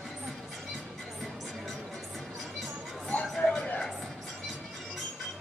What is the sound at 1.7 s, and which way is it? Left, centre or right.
Music, centre.